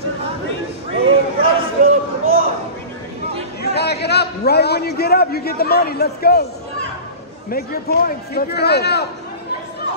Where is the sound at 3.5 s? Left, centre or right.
Left.